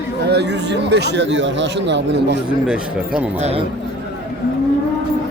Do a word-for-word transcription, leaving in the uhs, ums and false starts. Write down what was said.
Ee, yüz yirmi beş lira diyor arkadaşın da bunun bak. yüz yirmi beş lira. Tamam abi.